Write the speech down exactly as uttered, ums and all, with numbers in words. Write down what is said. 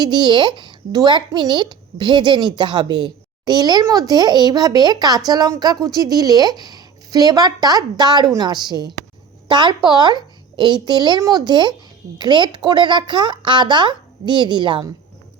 দিয়ে দু এক মিনিট ভেজে নিতে হবে। তেলের মধ্যে এইভাবে কাঁচা লঙ্কা কুচি দিলে ফ্লেভারটা দারুণ আসে। তারপর এই তেলের মধ্যে গ্রেট করে রাখা আদা দিয়ে দিলাম।